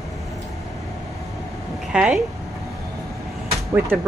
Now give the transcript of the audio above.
Okay. With the